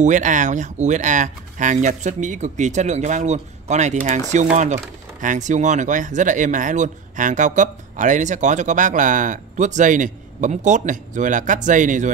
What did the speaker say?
USA các bác nhá, USA, hàng Nhật xuất Mỹ, cực kỳ chất lượng cho bác luôn. Con này thì hàng siêu ngon rồi, hàng siêu ngon này các bác, rất là êm ái luôn, hàng cao cấp. Ở đây nó sẽ có cho các bác là tuốt dây này, bấm cốt này, rồi là cắt dây này, rồi.